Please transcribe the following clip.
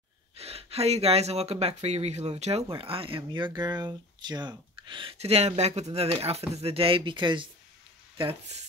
Hi you guys, and welcome back for your Refill of Joe, where I am your girl, Joe. Today I'm back with another outfit of the day because that's